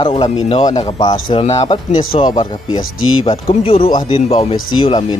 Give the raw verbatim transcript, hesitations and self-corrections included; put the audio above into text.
Ulami no na ka Barcelona bat peneso bat ka P S G bat kumjuru hadin ba Messi ulami.